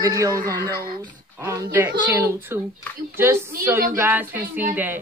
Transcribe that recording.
Videos on those on that channel too, just so you guys can see that.